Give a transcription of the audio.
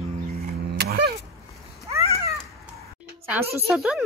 Sen susadın.